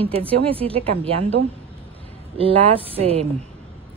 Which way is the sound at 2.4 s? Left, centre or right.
Right.